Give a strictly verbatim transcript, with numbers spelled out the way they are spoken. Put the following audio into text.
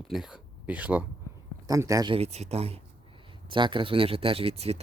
Пішло. Там теж відцвітає. Ця красуня вже теж відцвітає.